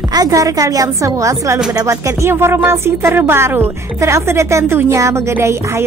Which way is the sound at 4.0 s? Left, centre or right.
Right.